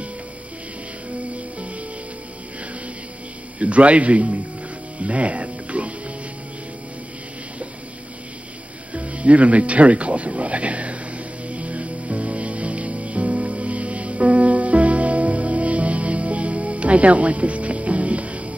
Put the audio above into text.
You're driving me mad, Brooke. You even make terrycloth erotic. I don't want this to end.